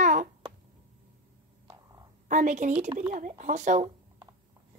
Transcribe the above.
I'm making a YouTube video of it. Also,